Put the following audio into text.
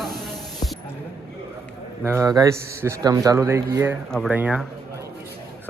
Guys, system ચાલુ થઈ ગઈ છે આપણે અહીંયા.